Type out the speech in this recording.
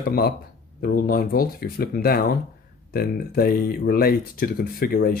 Them up, they're all 9 volt. If you flip them down, then they relate to the configuration.